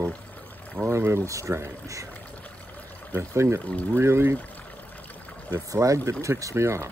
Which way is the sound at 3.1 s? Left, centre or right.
Right.